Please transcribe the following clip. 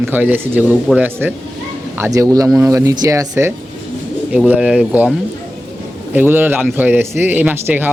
খাওয়াই যাচ্ছি যেগুলো উপরে আছে, আর যেগুলো মনে করেন নিচে আছে এগুলোর গম, এগুলোর ধান খাওয়াই যাচ্ছি। এই মাছটাই খাওয়া।